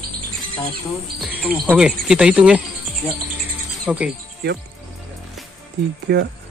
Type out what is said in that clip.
Satu, tunggu. Oke, kita hitung ya. Ya. Oke, siap. 3.